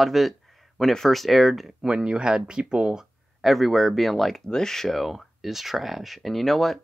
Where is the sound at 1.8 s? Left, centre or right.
Centre.